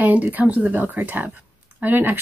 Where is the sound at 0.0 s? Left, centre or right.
Right.